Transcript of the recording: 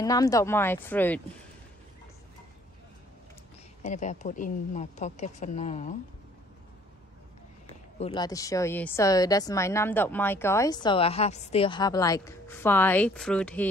Nam Dokmai fruit. Anyway, I put in my pocket for now. Would like to show you. So that's my Nam Dokmai, guys. So I have still have like 5 fruit here.